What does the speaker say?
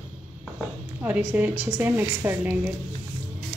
और इसे अच्छे से मिक्स कर लेंगे।